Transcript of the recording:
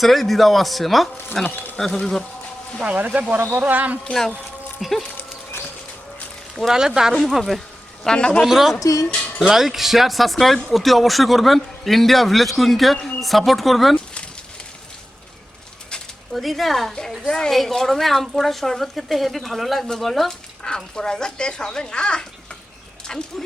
এই দিদাও আসছে। মা কেন সাথে ধর। বাবারে যা বড় বড় আম, নাও। পোড়ালে দারুণ হবে রান্না। বন্ধুরা, like, share, subscribe অতি অবশ্যই করবেন। ইন্ডিয়া ভিলেজ কুকিংকে সাপোর্ট করবেন। ও দিদা, এই গরমে আম পোড়া শরবত খেতে হেভি ভালো লাগবে বলো? আম পোড়া যা টেস্ট হবে না। আমি।